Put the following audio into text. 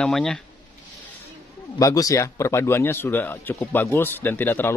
Namanya bagus ya, perpaduannya sudah cukup bagus dan tidak terlalu.